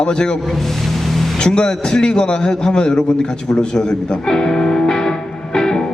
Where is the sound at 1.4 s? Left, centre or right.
Left.